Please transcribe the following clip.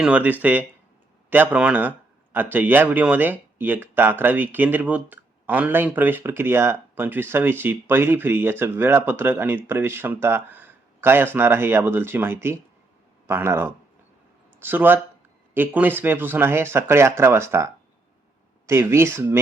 स्क्रीनवर दिसते त्याप्रमाणे आजच्या या व्हिडिओमध्ये इयत्ता 11वी केंद्रीभूत ऑनलाईन प्रवेश प्रक्रिया 25-26ची पहिली फेरी, याचं वेळापत्रक आणि प्रवेश क्षमता काय असणार आहे याबद्दलची माहिती पाहणार आहोत. सुरुवात 19 मेपासून आहे, सकाळी 11 वाजता ते 20 मे.